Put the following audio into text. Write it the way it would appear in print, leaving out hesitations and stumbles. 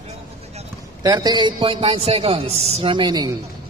38.9 seconds remaining.